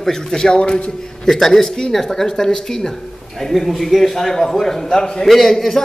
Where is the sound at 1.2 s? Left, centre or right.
Centre.